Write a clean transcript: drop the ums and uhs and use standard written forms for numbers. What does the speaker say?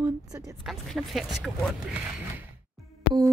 Und sind jetzt ganz knapp fertig geworden.